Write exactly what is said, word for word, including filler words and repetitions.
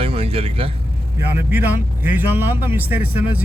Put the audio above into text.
Öncelikle. Yani bir an heyecanlandım ister istemez.